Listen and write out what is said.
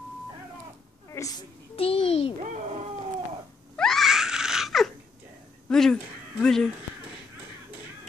Steve.